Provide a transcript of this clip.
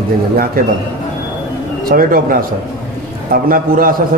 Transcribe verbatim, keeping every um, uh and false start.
देंगे। अभी आंखें बंद, समेटो अपना असर, अपना पूरा असर।